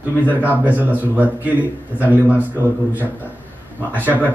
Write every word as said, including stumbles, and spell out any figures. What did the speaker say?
तुम्ही जर का अभ्यासाला सुरुवात केली तर चांगले मार्क्स कव्हर करू शकता. मग अशा प्रकारे.